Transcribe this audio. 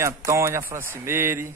Antônia, Francimeire.